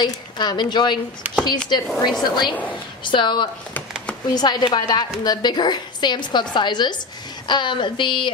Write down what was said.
Enjoying cheese dip recently, so we decided to buy that in the bigger Sam's Club sizes. The